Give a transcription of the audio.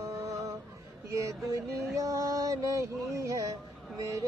ये दुनिया नहीं है मेरे।